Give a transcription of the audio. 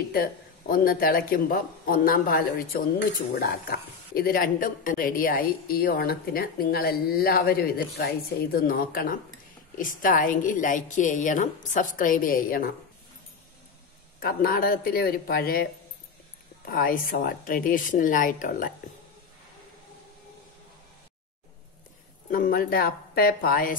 ഇട്ട് ഒന്ന് തിളയ്ക്കുമ്പം ഒന്നാം പാലൊഴിച്ച് ഒന്ന് ചൂടാക്കാം. ഇത് രണ്ടും റെഡിയായി. ഈ ഓണത്തിന് നിങ്ങളെല്ലാവരും ഇത് ട്രൈ ചെയ്ത് നോക്കണം. ഇഷ്ടമായെങ്കിൽ ലൈക്ക് ചെയ്യണം, സബ്സ്ക്രൈബ് ചെയ്യണം. കർണാടകത്തിലെ ഒരു പഴയ പായസമാണ്, ട്രഡീഷണലായിട്ടുള്ള നമ്മളുടെ അപ്പേ പായസം.